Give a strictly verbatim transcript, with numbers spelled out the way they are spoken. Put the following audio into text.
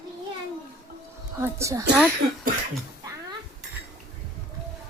আচ্ছা, আর?